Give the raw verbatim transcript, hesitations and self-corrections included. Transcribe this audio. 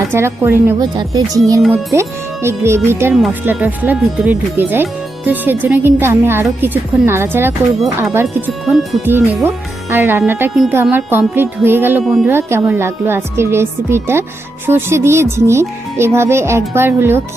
নাড়াচাড়া করে নেব যাতে ঝিঙের মধ্যে এই গ্রেভিটার মশলা টশলা ভিতরে ঢুকে যায়। তো সেজন্য কিন্তু আমি আরও কিছুক্ষণ নাড়াচাড়া করব, আবার কিছুক্ষণ ফুটিয়ে নেব। আর রান্নাটা কিন্তু আমার কমপ্লিট হয়ে গেল বন্ধুরা। কেমন লাগলো আজকের রেসিপিটা সর্ষে দিয়ে ঝিঙে? এভাবে একবার হলেও।